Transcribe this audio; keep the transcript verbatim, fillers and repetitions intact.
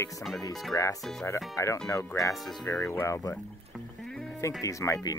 Take some of these grasses. I don't, I don't know grasses very well, but I think these might be